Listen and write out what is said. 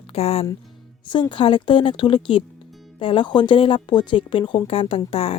การ ซึ่งคาแรคเตอร์นักธุรกิจ แต่ละคนจะได้รับโปรเจกต์เป็นโครงการต่างๆ